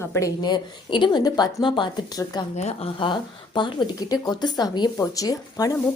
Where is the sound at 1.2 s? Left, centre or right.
Left.